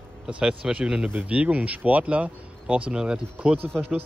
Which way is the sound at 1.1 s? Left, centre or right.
Right.